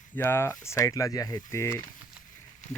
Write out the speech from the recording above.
या साईडला जे आहे ते.